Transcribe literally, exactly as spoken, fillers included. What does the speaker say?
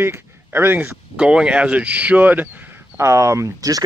Everything's going as it should. Um, just